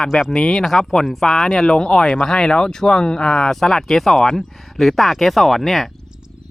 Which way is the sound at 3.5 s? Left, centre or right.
Centre.